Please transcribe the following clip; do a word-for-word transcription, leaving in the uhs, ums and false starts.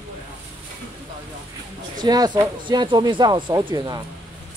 现在手现在桌面上有手卷啊。